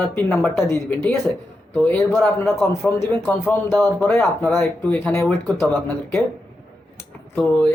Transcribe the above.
Pin নাম্বারটা দিয়ে দিবেন, ঠিক আছে। তো এরপর আপনারা কনফার্ম দিবেন। কনফার্ম দেওয়ার পরে আপনারা একটু এখানে ওয়েট করতে হবে আপনাদেরকে। তো।